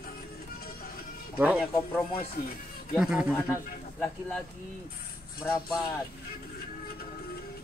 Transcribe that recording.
Makanya kau promosi, yang mau anak laki-laki merapat.